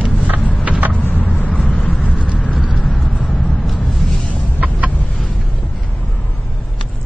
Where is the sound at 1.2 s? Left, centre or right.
Left.